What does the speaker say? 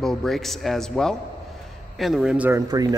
Brakes as well. And the rims are in pretty